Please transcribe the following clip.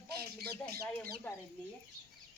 એટલે બધા કાયમ ઉતારે જ લઈએ.